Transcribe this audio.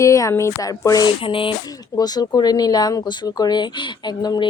আমি তারপরে এখানে গোসল করে নিলাম। গোসল করে একদম।